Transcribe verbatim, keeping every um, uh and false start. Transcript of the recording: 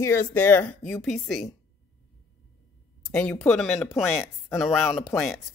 Here's their U P C. And you put them in the plants and around the plants.